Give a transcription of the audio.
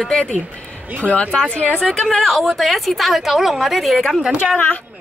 爹哋陪我揸車，所以今日咧我會第一次揸去九龍啊！爹哋，你緊唔緊張啊？